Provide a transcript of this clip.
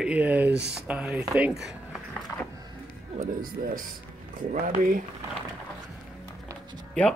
Is, I think, what is this? Kohlrabi. Yep.